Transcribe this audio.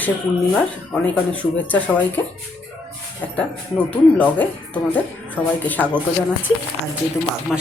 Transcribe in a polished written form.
পূর্ণিমার অনেক অনেক শুভেচ্ছা সবাইকে। একটা নতুন ব্লগে তোমাদের সবাইকে স্বাগত জানাচ্ছি। আর যেহেতু মাঘ মাস।